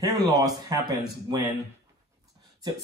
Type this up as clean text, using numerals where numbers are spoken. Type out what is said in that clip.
Hearing loss happens when,